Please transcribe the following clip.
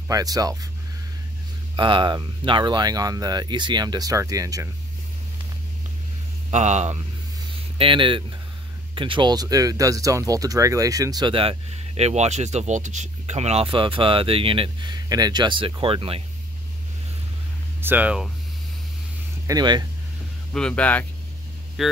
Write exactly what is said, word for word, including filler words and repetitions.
By itself, um, not relying on the E C M to start the engine. Um, and it controls, it does its own voltage regulation so that it watches the voltage coming off of uh, the unit and it adjusts it accordingly. So anyway, moving back.